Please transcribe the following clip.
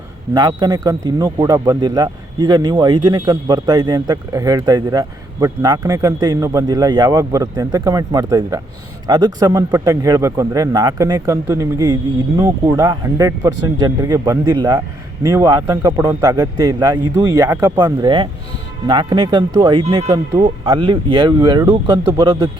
ನಾಲ್ಕನೇ ಕಂತು ಇನ್ನೂ ಕೂಡ ಬಂದಿಲ್ಲ. ಈಗ ನೀವು ಐದನೇ ಕಂತು ಬರ್ತಾ ಇದೆ ಅಂತ ಹೇಳ್ತಾ ಇದ್ದೀರಾ, ಬಟ್ ನಾಲ್ಕನೇ ಕಂತೆ ಇನ್ನೂ ಬಂದಿಲ್ಲ, ಯಾವಾಗ ಬರುತ್ತೆ ಅಂತ ಕಮೆಂಟ್ ಮಾಡ್ತಾ ಇದ್ದೀರಾ. ಅದಕ್ಕೆ ಸಂಬಂಧಪಟ್ಟಂಗೆ ಹೇಳಬೇಕು ಅಂದರೆ, ನಾಲ್ಕನೇ ಕಂತು ನಿಮಗೆ ಇನ್ನೂ ಕೂಡ 100% ಜನರಿಗೆ ಬಂದಿಲ್ಲ. ನೀವು ಆತಂಕ ಪಡುವಂಥ ಅಗತ್ಯ ಇಲ್ಲ. ಇದು ಯಾಕಪ್ಪ ಅಂದರೆ, ನಾಲ್ಕನೇ ಕಂತು, ಐದನೇ ಕಂತು ಅಲ್ಲಿ ಎರಡೂ ಕಂತು ಬರೋದಕ್ಕೆ.